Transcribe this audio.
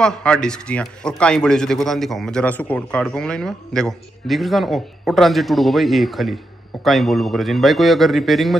Hard disk जी हाँ। और काई बड़े जो देखो थाने दिखाऊं मैं जरा सो कोड कार्ड पाऊं लाइन में, देखो दिख रही थाने, ओ ट्रांजिट टूट गो भाई एक खाली, ओ काई बोल करे जिन भाई कोई अगर रिपेयरिंग में।